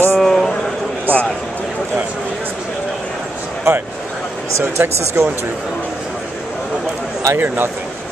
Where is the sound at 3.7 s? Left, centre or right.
Right.